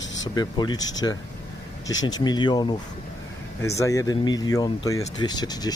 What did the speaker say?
Sobie policzcie, 10 milionów za 1 milion to jest 230.